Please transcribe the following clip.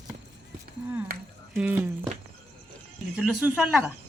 हम्म. लसूण सोडला का?